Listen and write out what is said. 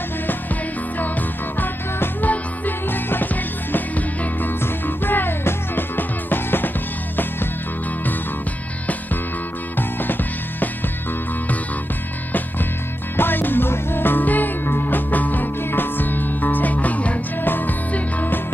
A case of epilepsy if I take new nicotine bread. I'm opening up the packet, taking out a cigarette.